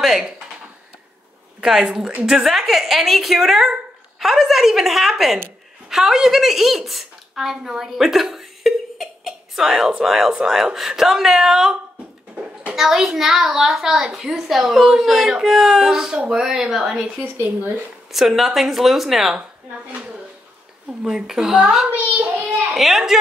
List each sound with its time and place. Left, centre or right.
0.0 s a sound: centre
1.6 s a child's voice: centre
12.7 s a child's voice: centre
21.0 s a child's voice: centre
21.9 s child singing: right
22.8 s a woman's voice: centre